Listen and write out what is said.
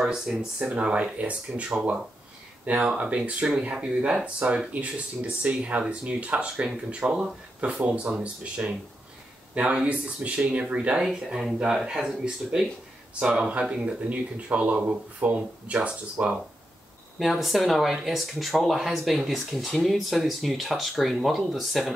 ProSENS 708S controller. Now, I've been extremely happy with that, so interesting to see how this new touchscreen controller performs on this machine. Now, I use this machine every day and it hasn't missed a beat, so I'm hoping that the new controller will perform just as well. Now, the 708S controller has been discontinued, so this new touchscreen model, the